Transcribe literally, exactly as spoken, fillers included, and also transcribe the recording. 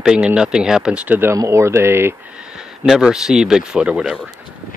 And nothing happens to them, or they never see Bigfoot or whatever.